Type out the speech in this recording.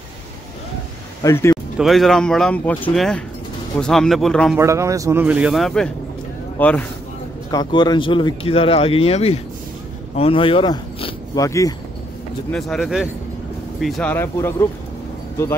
Ultimate. तो guys Rambara हम पहुंच चुके हैं। वो सामने पुल रामबाड़ा का मुझे सोनू मिल गया था यहाँ पे, और काकू और अंशुल विक्की सारे आ गई हैं अभी, अमन भाई और बाकी जितने सारे थे पीछे आ रहा है पूरा ग्रुप। तो।